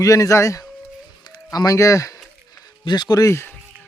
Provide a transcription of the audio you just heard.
বুঝে নি যায়। আমাকে বিশেষ করে।